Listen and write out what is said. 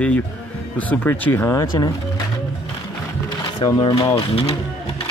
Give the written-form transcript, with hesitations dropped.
Veio o Super Tirante, né? Esse é o normalzinho.